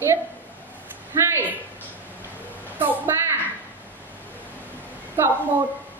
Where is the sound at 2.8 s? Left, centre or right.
Right.